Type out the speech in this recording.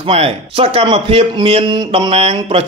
ខ្មែរ។ សកម្មភាពមានតំណាងប្រ